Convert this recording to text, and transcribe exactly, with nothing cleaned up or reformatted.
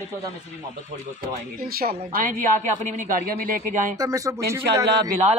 चौदह में से भी मोहब्बत थोड़ी बहुत करवाएंगे जी। इंशाल्लाह। आए जी, आके अपनी अपनी गाड़ियां भी लेके जाएं। तो मिस्टर बुशी भी आ जाएंगे। इंशाल्लाह बिलाल।